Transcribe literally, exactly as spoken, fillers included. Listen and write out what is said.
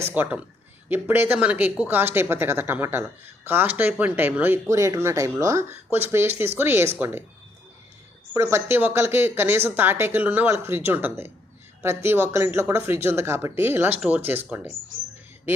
వేసుకోవటం. ఎప్పుడైతే మనకి ఎక్కువ కాస్ట్ అయిపోతాయి కదా టమాటాలు, కాస్ట్ అయిపోయిన టైంలో, ఎక్కువ రేటు ఉన్న టైంలో కొంచెం పేస్ట్ తీసుకొని వేసుకోండి. ఇప్పుడు ప్రతి ఒక్కరికి కనీసం తాటేకలు ఉన్న వాళ్ళకి ఫ్రిడ్జ్ ఉంటుంది. ప్రతి ఒక్కరి ఇంట్లో కూడా ఫ్రిడ్జ్ ఉంది కాబట్టి ఇలా స్టోర్ చేసుకోండి.